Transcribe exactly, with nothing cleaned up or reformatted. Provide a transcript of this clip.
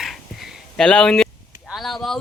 ఎలా ఉంది? చాలా బాగుంది.